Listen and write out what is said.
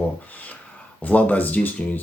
Влада здійснює.